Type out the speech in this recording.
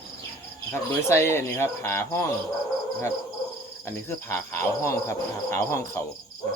นะครับ โดยใส่อันนี้ครับผาห้องนะครับ อันนี้คือผาขาวห้องครับผาขาวห้องเขา